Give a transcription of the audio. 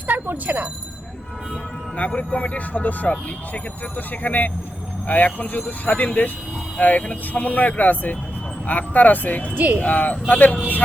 করছে না। নাগরিক কমিটির সদস্য আপনি, সেক্ষেত্রে তো সেখানে এখন যেহেতু স্বাধীন দেশ, এখানে তো সমন্বয়করা আছে, আক্তার আছে, জি। তাদের।